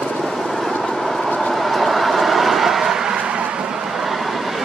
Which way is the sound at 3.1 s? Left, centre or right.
Right.